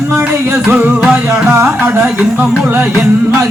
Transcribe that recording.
மணிய சொல்வாயடா அட இன்பம் உள்ள என்.